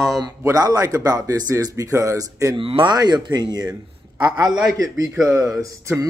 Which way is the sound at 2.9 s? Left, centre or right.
Right.